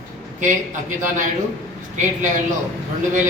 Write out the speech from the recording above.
K Akita Naidu state లెవెల్లో 2000.